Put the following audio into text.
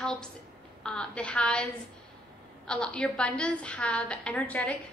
Helps, that has a lot, your bandhas have energetic